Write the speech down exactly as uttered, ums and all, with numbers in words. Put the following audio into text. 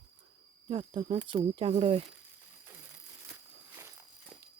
ยอดตรงนั้นสูงจังเลย